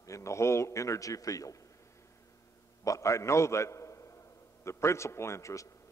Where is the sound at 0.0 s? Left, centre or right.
Left.